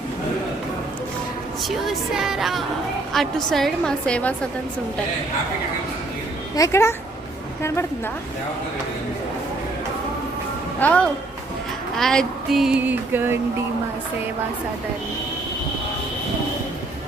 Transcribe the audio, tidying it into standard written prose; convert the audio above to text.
చూసారా, అటు సైడ్ మా సేవా సదన్స్ ఉంటాయి. ఎక్కడ కనపడుతుందా? ఓ, అదిగోండి మా సేవా సదన్.